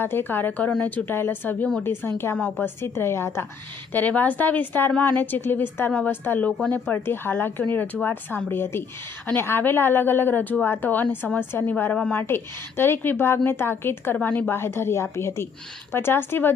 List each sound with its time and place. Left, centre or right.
0.0 s a woman's voice: left
3.9 s a woman's voice: left
12.1 s a woman's voice: left